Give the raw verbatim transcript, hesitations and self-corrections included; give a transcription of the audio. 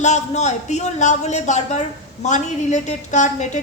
লাভ নয়। পিওর লাভ হলে বারবার মানি রিলেটেড কার্ড, মেটে।